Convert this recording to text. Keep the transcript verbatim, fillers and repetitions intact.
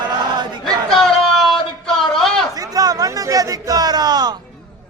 ಧಿಕ್ಕಾರ, ಧಿಕ್ಕಾರ. ಸಿದ್ದರಾಮಣ್ಣಗೆ ಧಿಕ್ಕಾರ.